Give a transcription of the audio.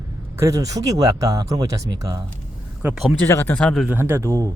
그래도 좀 숙이고 약간 그런 거 있지 않습니까? 그런 범죄자 같은 사람들도 한데도.